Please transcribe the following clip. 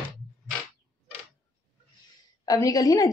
अब निकलही ना।